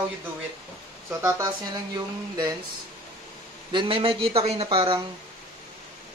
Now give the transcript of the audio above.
You do it. So, tataas niyo lang yung lens. Then, may makikita kayo na parang